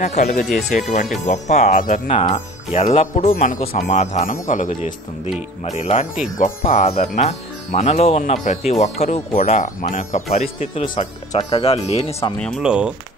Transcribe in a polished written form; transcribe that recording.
కలుగజేసేటువంటి గొప్ప ఆదరణ ఎల్లప్పుడూ మనకు సమాధానం కలుగజేస్తుంది. మరి ఇలాంటి గొప్ప ఆదరణ మనలో ఉన్న ప్రతి ఒక్కరూ కూడా మన యొక్క పరిస్థితులు చక్కగా లేని సమయంలో.